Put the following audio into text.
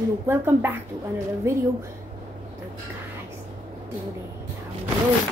Welcome back to another video. So guys, today हम लोग।